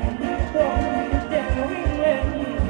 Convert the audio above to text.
ผมเด็กวิ่งเล่น